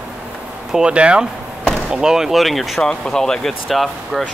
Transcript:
Pull it down, loading your trunk with all that good stuff, groceries.